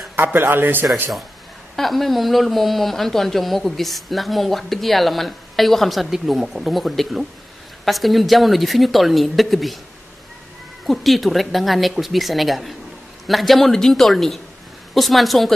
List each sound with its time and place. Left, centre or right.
0.1 s a man's voice: right
1.8 s speech: centre
10.9 s speech: centre